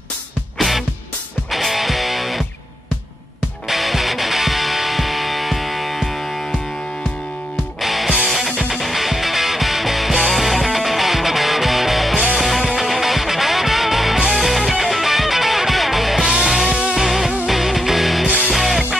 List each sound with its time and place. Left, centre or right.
0.6 s music: centre
3.6 s music: centre
7.8 s music: centre
18.2 s music: centre
18.5 s music: centre